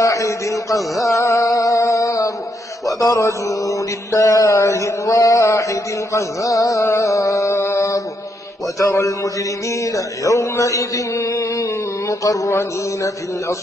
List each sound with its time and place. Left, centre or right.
0.0 s a man's voice: left
1.5 s music: left
3.0 s speech: left
6.8 s a sound: left
7.1 s a sound: left
8.7 s speech: left